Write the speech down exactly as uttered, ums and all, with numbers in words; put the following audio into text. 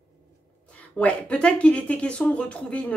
Ouais, peut-être qu'il était question de retrouver une